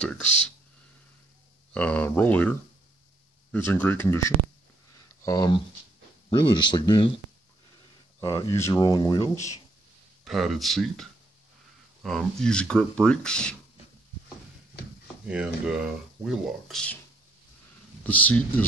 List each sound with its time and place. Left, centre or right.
1.7 s speech: centre
8.2 s speech: centre
10.2 s speech: centre
15.2 s speech: centre
18.0 s speech: centre